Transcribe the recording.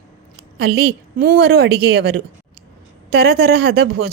ಅಲ್ಲಿ ಮೂವರು ಅಡಿಗೆಯವರು. ತರತರಹದ ಭೋಜನ.